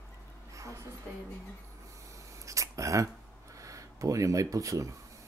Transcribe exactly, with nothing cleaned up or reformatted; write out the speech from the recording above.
Asta e bine. Aha. Pune mai puțin.